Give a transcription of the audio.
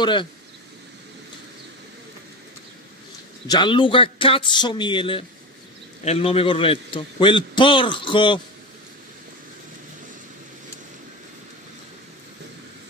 Gianluca Cazzomiele è il nome corretto. Quel porco!